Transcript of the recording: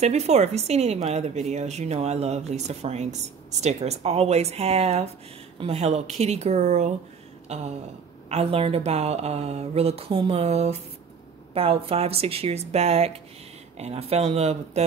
Said before, if you've seen any of my other videos, you know I love Lisa Frank's stickers. Always have. I'm a Hello Kitty girl. I learned about Rilakkuma about 5 or 6 years back, and I fell in love with